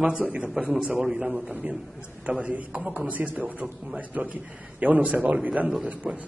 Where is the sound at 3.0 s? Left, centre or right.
Right.